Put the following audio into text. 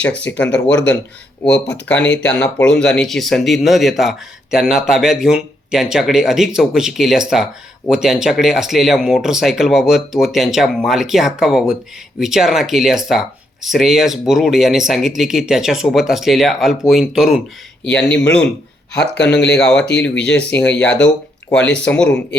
सिकंदर वर्धन व पथकाने त्यांना पळून जाण्याची संधी न देता त्यांना ताब्यात घेऊन त्यांच्याकडे अधिक चौकशी केली असता व त्यांच्याकडे असलेल्या मोटरसायकलबाबत व त्यांच्या मालकी हक्काबाबत विचारणा केली असता श्रेयस बुरुड याने सांगितले की त्याच्यासोबत असलेल्या अल्पवयीन तरुण यांनी मिळून हातकणंगले गावातील विजयसिंह यादव कॉलेजसमोरून.